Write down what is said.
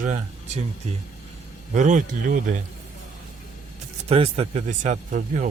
Чим ті. Беруть люди в 350 пробігу.